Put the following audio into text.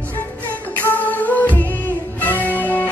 ฉันเองก็พอรู้ดี